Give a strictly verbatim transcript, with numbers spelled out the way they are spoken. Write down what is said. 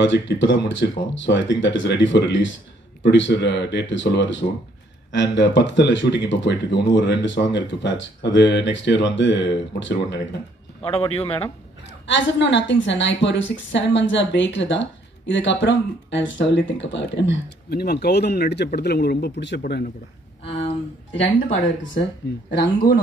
Project இப்போ தான் முடிச்சிருக்கோம். So I think that is ready for release. Producer date சொல்லுவார் சூன். அண்ட் பத்து தலை ஷூட்டிங் இப்போ போயிட்டு இருக்கு. இன்னும் ஒரு ரெண்டு சாங் இருக்குது பேட்ச். அது நெக்ஸ்ட் இயர் வந்து முடிச்சிருவோம்னு நினைக்கிறேன். What about you, madam? As of now, nothing, sir. நான் இப்போ ஒரு சிக்ஸ் செவன் மந்த்ஸாக பிரேக்கில் தான். இதுக்கப்புறம் I slowly think about it. Manjima, Gautham நடித்த படத்தில் உங்களுக்கு ரொம்ப பிடிச்ச படம் என்ன படம்? ரெண்டு படம் இருக்கு சார். ரங்கூன்.